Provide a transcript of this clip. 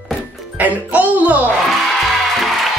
And Olaf!